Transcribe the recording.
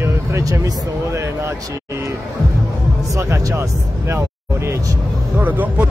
Treće mjesto ovdje, znači svaka čast, nemamo riječi. Dobro.